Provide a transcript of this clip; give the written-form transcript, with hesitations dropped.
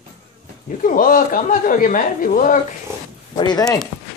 You can look. I'm not going to get mad if you look. What do you think?